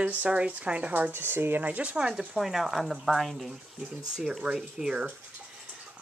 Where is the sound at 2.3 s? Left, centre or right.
Centre.